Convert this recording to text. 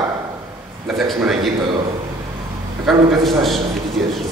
Να φτιάξουμε ένα γήπεδο. Να κάνουμε εγκαταστάσεις αθλητικές.